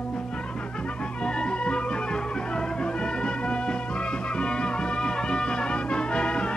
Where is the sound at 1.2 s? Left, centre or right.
Left.